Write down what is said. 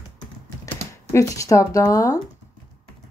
3 kitabdan.